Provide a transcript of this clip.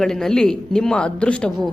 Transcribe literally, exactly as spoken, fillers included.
ತಿಂಗಳಿನಲ್ಲಿ ನಿಮ್ಮ ಅದೃಷ್ಟವು.